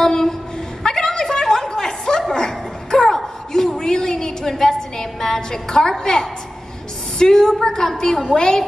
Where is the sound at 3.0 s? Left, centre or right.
Centre.